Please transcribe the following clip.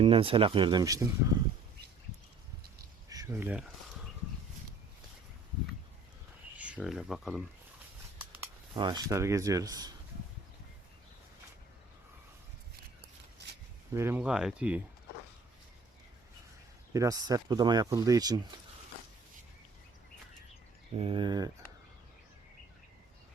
Dibinden sel akıyor demiştim. Şöyle bakalım. Ağaçları geziyoruz. Verim gayet iyi. Biraz sert budama yapıldığı için.